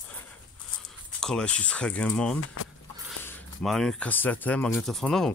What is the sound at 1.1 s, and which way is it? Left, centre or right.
Speech, centre.